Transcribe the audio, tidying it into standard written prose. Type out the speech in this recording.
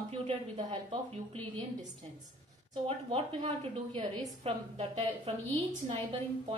Computed with the help of Euclidean distance. So what we have to do here is from each neighboring point.